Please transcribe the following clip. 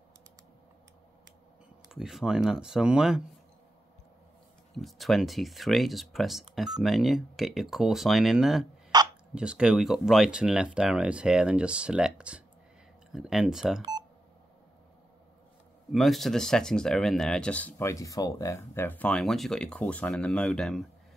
If we find that somewhere, it's 23, just press F menu, get your call sign in there. Just go, we've got right and left arrows here, then just select and enter. Most of the settings that are in there are just by default, they're fine. Once you've got your call sign and the modem